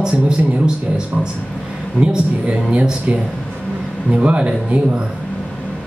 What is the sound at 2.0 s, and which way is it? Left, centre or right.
Speech, right.